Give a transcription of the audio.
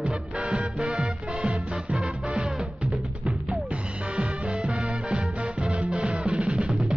(no speech)